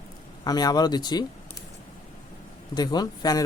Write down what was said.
আমি আবারও দিচ্ছি, দেখুন ফ্যানের।